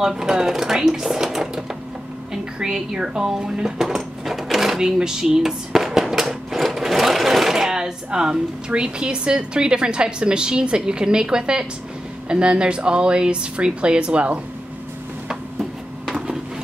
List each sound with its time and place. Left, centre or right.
0.0 s speech: centre